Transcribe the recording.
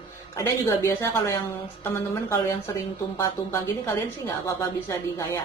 Kadang juga biasa kalau yang teman-teman kalau yang sering tumpah-tumpah gini, kalian sih nggak apa-apa, bisa di kayak